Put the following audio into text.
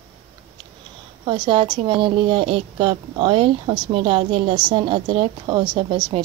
और साथ ही मैंने लिया 1 कप ऑयल, उसमें डाल दिया लहसुन, अदरक और सब्ज़ मिर्च।